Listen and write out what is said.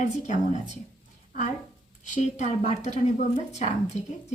Energy কেমন আছে, আর সে তার বার্তাটা নেব আমরা চার্ম থেকে।